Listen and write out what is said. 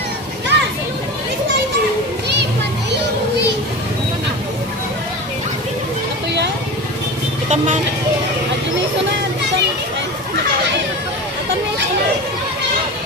Ito yan. Kita man. Adyan na iso na. Atan. Atan na iso na.